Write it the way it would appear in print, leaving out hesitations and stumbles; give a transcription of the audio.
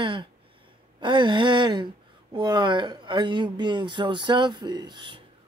I've had it. Why are you being so selfish?